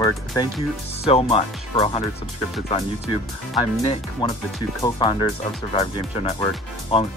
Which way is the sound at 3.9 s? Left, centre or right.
Centre.